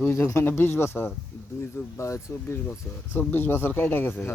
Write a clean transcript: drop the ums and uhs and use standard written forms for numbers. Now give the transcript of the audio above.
দুই যুগ মানে 20 বছর। দুই যুগ বা 24 বছর। 24 বছর কাইটা গেছে।